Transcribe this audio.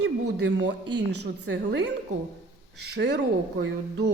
І будемо іншу цеглинку широкою.